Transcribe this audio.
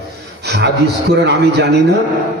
হাদিস কোরআন আমি জানি না।